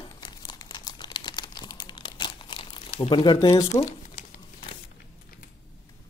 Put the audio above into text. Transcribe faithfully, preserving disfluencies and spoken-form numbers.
Open करते हैं इसको।